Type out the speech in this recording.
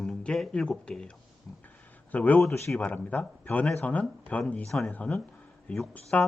게 7개예요. 그래서 외워두시기 바랍니다. 변에서는, 변 2선에서는 6, 4,